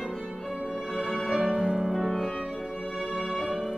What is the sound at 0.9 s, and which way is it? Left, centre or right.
Music, centre.